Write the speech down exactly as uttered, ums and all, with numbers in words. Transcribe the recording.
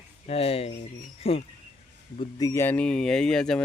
হ্যাঁ, বুদ্ধি জ্ঞানী এই আছে।